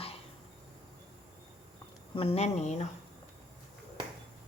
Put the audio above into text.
มันแน่นอย่างนี้เนาะ